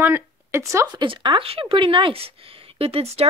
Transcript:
Itself is actually pretty nice with its dark.